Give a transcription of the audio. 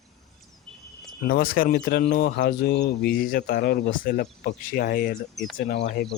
नमस्कार मित्रांनो, हा जो विजेच्या तारावर बसलेला पक्षी आहे, याचं नाव आहे.